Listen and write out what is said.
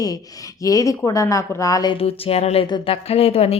ఏది కూడా నాకు రాలేదు, చేరలేదు, దక్కలేదు అని.